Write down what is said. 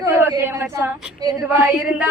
Okay மச்சான், எதுவா இருந்தா.